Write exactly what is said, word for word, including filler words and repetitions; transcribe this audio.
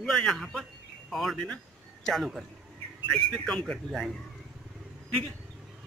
पूरा यहाँ पर पावर देना चालू कर दिया, इस पर कम कर दिया है, ठीक है।